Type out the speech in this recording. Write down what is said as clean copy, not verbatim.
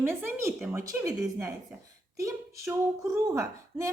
Ми замітимо, чим відрізняється? Тим, що у круга не